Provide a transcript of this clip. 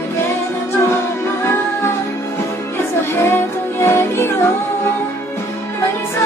나 정말 이상했던 얘기로.